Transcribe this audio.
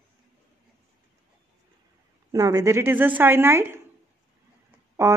Now whether it is a cyanide or